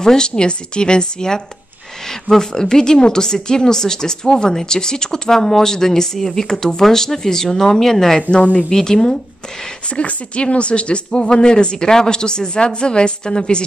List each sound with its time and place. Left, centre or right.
0.0 s a woman's voice: centre
9.9 s speech: left